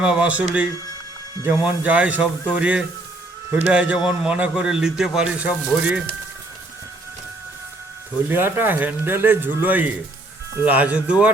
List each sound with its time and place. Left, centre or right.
0.0 s a man's voice: centre
5.4 s a man's voice: centre
8.3 s a man's voice: right